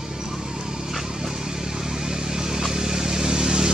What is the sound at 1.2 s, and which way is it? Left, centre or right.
Vehicle, centre.